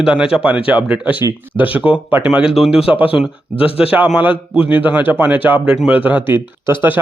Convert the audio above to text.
धरणाच्या पाण्याची अपडेट अशी. दर्शको, पाठीमागील 2 दिवसापासून जसजशा आम्हाला उजनी धरणाच्या पाण्याच्या अपडेट मिळत राहतील तसतशा.